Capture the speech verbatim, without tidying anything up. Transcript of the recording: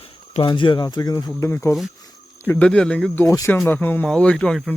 Plan ചെയ്യാം. രാത്രിക്ക് food മിക്കവാറും ഇഡലി അല്ലെങ്കിൽ ദോശയാണ് ഉണ്ടാക്കണം. മാവ് ആക്കിയിട്ട് വാങ്ങിയിട്ടുണ്ട്.